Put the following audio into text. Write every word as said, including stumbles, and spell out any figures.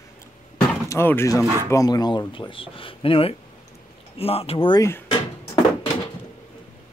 Oh geez, I'm just bumbling all over the place. Anyway, not to worry.